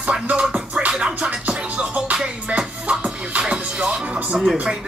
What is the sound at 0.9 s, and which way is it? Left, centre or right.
Music, centre.